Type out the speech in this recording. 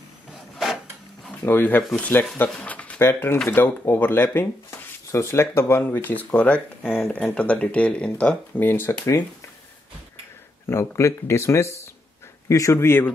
Now you have to select the pattern without overlapping. So select the one which is correct and enter the detail in the main screen. Now click dismiss. You should be able